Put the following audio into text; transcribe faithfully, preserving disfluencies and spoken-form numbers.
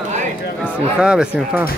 בשמחה, בשמחה.